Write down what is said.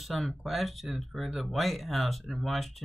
Some questions for the White House in Washington.